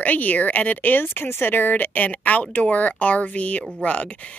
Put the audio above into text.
A year, and it is considered an outdoor RV rug.